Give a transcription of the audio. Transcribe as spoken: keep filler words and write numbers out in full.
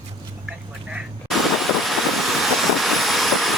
Magkalbo na.